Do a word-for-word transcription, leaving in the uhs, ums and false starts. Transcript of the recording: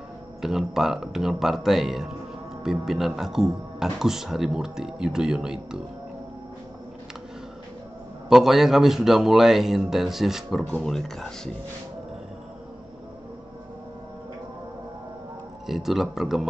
Dengan dengan partai ya, pimpinan aku Agus Harimurti Yudhoyono itu. Pokoknya kami sudah mulai intensif berkomunikasi. Itulah perkembangan.